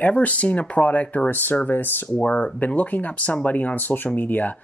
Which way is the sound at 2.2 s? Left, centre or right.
Left.